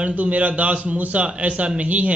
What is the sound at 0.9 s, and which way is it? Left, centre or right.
A man's voice, right.